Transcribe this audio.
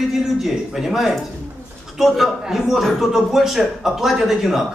Среди людей, понимаете? Кто-то не может, кто-то больше, а платят одинаково.